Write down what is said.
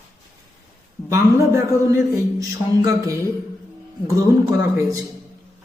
বাংলা ব্যাকরণের এই সংজ্ঞাকে গ্রহণ করা হয়েছে।